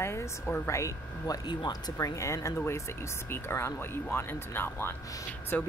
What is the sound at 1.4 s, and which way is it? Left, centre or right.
Speech, left.